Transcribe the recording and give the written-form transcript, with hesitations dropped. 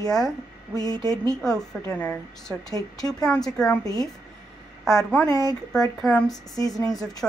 We did meatloaf for dinner. So take 2 pounds of ground beef, add 1 egg, breadcrumbs, seasonings of choice.